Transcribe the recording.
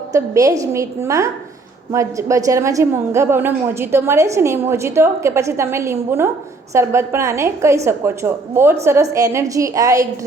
ફક્ત 2 જ મિનિટમાં બજારમાં જે મોંઘા ભાવના મોજીતો મળે છે ને, એ મોજીતો કે પછી તમે લીંબુનો શરબત પણ આને કહી શકો છો. બહુ જ સરસ એનર્જી આ એક.